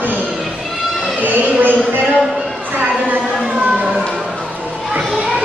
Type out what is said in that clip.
Okay, wait. Pero sarado natin yung ilaw.